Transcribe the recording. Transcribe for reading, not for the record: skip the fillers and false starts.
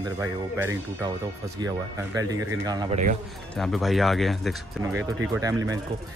अंदर भाई वो बैरिंग टूटा हुआ था, वो फंस गया हुआ है, वेल्डिंग करके निकालना पड़ेगा। तो यहाँ पे भाई आ गए हैं, देख सकते हैं। तो ठीक हो टाइमली मैं इसको।